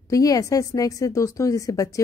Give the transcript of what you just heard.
तो ये ऐसा स्नैक्स है दोस्तों जिसे बच्चे